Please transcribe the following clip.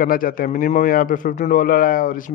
करना चाहते हैं। मिनिमम यहाँ पे $15 है और इसमें।